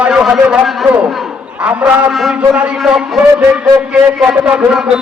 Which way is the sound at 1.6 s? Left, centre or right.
Right.